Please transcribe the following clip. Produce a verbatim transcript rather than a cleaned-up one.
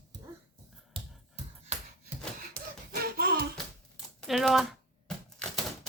일로 와.